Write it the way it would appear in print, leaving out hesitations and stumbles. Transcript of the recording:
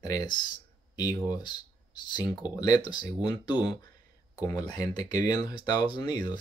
3 hijos, 5 boletos. Según tú, como la gente que vive en los Estados Unidos.